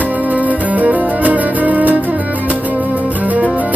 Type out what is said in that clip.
(no speech)